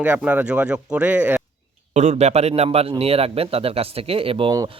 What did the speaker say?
আপনারা যোগাযোগ করে গরুর ব্যাপারীর নাম্বার নিয়ে রাখবেন তাদের কাছ থেকে এবং।